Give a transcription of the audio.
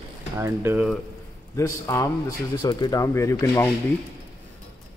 And this arm, this is the circuit arm where you can mount the